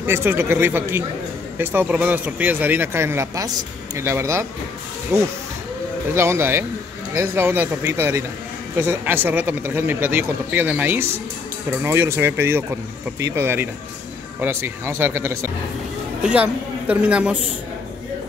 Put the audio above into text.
Esto es lo que rifa aquí. He estado probando las tortillas de harina acá en La Paz. Y la verdad, uff, es la onda, ¿eh? Es la onda de tortillita de harina. Entonces, hace rato me trajeron mi platillo con tortilla de maíz, pero no, yo los había pedido con tortillita de harina. Ahora sí, vamos a ver qué tal está. Pues ya, terminamos.